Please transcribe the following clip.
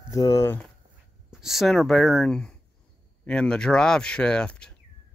The center bearing in the drive shaft.